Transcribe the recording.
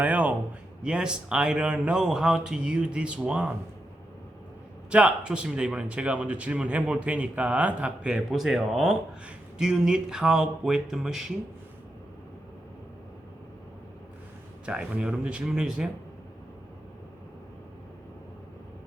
Yes, I don't know how to use this one. 자, 좋습니다. 이번엔 제가 먼저 질문해 볼 테니까 답해 보세요. Do you need help with the machine? 자, 이번에 여러분들 질문해 주세요.